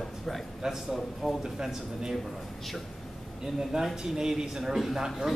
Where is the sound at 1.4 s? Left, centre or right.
Centre.